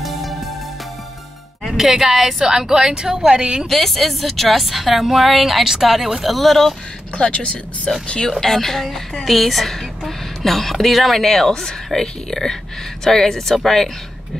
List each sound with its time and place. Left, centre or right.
0.0 s music: centre
1.7 s a woman's voice: centre
3.6 s a woman's voice: centre
6.3 s a woman's voice: centre
7.2 s speech: left
8.3 s a woman's voice: centre